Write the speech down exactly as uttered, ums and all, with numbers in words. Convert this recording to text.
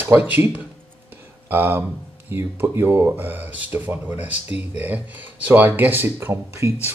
Quite cheap. Um, you put your uh, stuff onto an S D there. So I guess it competes.